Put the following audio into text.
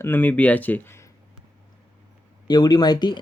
नमिबियाचे. एवढी माहिती.